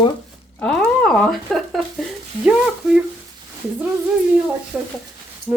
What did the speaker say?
А, дякую. Зрозуміла, що це. Ну,